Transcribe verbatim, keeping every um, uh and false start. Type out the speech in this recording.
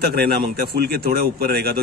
तक रहना मांगता है, फुल के थोड़े ऊपर रहेगा तो।